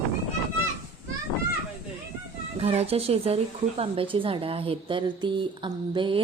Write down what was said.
घराच्या शेजारी खूप आंब्याची झाडं आहेत, तर ती आंबे.